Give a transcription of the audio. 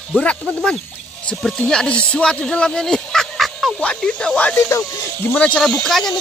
Berat teman-teman. Sepertinya ada sesuatu di dalamnya nih. Wadidaw, wadidaw. Gimana cara bukanya nih?